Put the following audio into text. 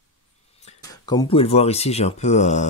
Comme vous pouvez le voir ici, j'ai un peu